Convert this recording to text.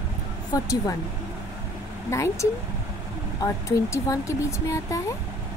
41 19 और 21 के बीच में आता है।